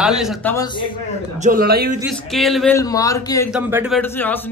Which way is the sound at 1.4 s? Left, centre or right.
Right.